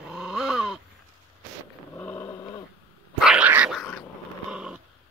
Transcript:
(no speech)